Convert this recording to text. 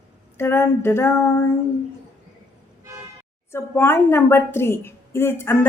டடான் டடான். So point number 3, ఇది.